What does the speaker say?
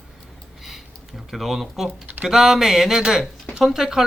이렇게 넣어놓고, 그 다음에 얘네들 선택할.